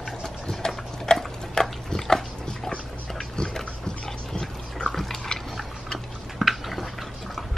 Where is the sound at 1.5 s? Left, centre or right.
Centre.